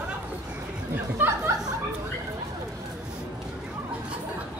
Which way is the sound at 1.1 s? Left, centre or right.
Right.